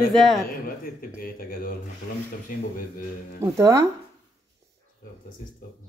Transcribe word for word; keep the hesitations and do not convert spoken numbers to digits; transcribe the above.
תיזהר. אולי תמכרי את הגדול, אנחנו לא משתמשים בו ב... אותו? טוב, תעשי stop.